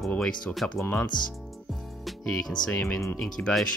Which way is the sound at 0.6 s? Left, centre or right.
Centre.